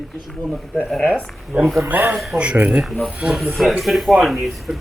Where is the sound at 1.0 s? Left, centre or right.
Right.